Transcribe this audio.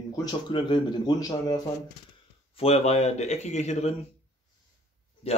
Kunststoffkühlergrill mit den Rundscheinwerfern. Vorher war ja der eckige hier drin. Der